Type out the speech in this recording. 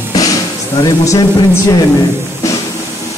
Staremo sempre insieme.